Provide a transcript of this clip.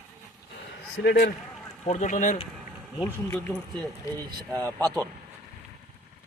সিলেটের পর্যটনের মূল সৌন্দর্য হচ্ছে এই পাথর।